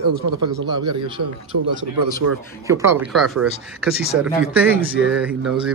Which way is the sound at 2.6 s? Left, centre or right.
Centre.